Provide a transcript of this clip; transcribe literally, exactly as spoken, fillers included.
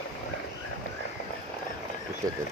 Bu şekilde.